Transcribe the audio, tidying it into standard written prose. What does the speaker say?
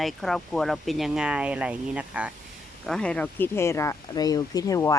ครอบครัวเราเป็นยังไงอะไรอย่างนี้นะคะ ก็ให้เราคิดให้เร็วคิดให้ไว